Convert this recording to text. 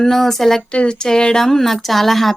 నన్ను సెలెక్ట్ చేయడం నాకు చాలా హ్యాపీ.